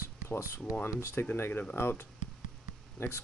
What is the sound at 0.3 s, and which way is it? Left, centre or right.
Speech, left.